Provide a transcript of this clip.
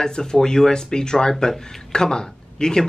It's for USB drive, but come on, you can